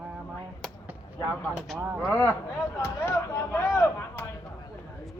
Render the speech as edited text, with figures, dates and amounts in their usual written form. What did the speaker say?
ยาวไป เออ เร็วเร็วเร็ว